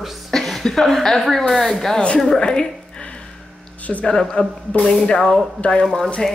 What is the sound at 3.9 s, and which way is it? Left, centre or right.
A woman's voice, left.